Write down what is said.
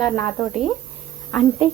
నాతోటి. అంటే.